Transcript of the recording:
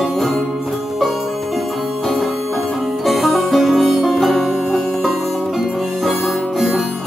(no speech)